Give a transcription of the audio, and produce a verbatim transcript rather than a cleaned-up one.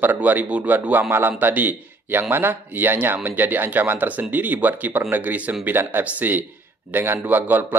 dua ribu dua puluh dua malam tadi, yang mana ianya menjadi ancaman tersendiri buat kiper Negeri Sembilan F C. Dengan dua gol plus.